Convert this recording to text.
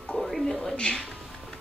Glory Village.